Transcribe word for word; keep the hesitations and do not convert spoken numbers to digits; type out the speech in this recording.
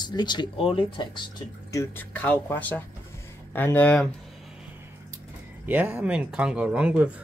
Literally all it takes to do kalkwasser. And um, yeah, I mean, can't go wrong with.